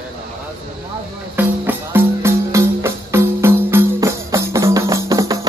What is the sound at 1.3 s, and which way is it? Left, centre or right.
Music, centre.